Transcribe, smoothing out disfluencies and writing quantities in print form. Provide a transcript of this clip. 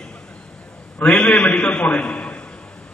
Railway medical college.